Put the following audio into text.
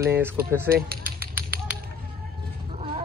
लें इसको फिर से।